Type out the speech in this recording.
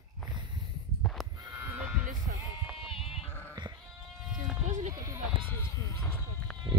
Или это лиса, пап? Тебе козлика туда посадить к ним, слышь, пап?